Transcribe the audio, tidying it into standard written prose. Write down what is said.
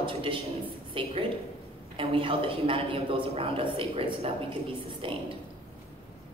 Traditions sacred, and we held the humanity of those around us sacred so that we could be sustained.